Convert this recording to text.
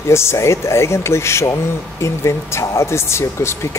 Ihr seid eigentlich schon Inventar des Zirkus.